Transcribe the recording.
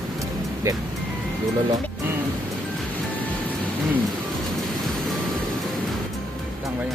เด็ด ดูร้อนๆ ตั้งไว้